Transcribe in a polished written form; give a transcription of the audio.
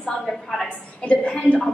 Selling their products and depend on.